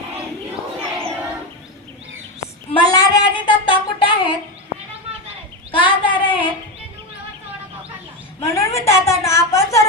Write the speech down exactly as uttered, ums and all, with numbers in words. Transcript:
Malhari आणि दत्ता कुठे आहेत? का आजार आहेत? म्हणून विद्यार्थ्यांना आपण सर्व.